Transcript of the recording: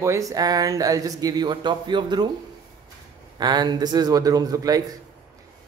Boys, and I'll just give you a top view of the room, and this is what the rooms look like.